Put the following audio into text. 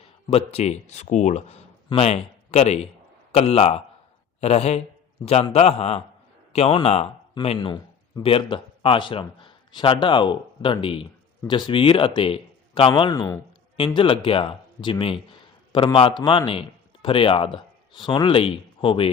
ਬੱਚੇ ਸਕੂਲ, ਮੈਂ ਘਰੇ ਇਕੱਲਾ ਰਹਿ ਜਾਂਦਾ ਹਾਂ, ਕਿਉਂ ਨਾ ਮੈਨੂੰ ਬਿਰਧ ਆਸ਼ਰਮ ਛੱਡ ਆਓ। ਡੰਡੀ। ਜਸਵੀਰ ਅਤੇ ਕਮਲ ਨੂੰ ਇੰਜ ਲੱਗਿਆ ਜਿਵੇਂ ਪਰਮਾਤਮਾ ਨੇ ਫਰਿਆਦ ਸੁਣ ਲਈ ਹੋਵੇ।